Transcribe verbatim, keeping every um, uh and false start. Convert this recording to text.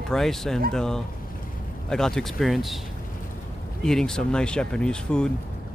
Price, and uh, I got to experience eating some nice Japanese food.